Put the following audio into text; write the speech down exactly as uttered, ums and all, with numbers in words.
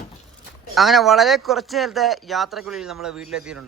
അങ്ങനെ വളരെ കുറച്ച് നേരത്തെ യാത്രക്കുള്ളിൽ നമ്മൾ വീട്ടിലെത്തിയിട്ടുണ്ട്.